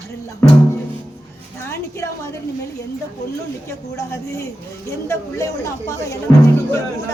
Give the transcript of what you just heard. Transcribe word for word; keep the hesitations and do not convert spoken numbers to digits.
யாரும் இல்லாம நான் நிற்கிற மாதிரி இனிமேல் எந்த பொண்ணும் நிற்கக்கூடாது, எந்த பிள்ளைகளும் அப்பாவை இழந்துட்டு நிற்கக்கூடாது.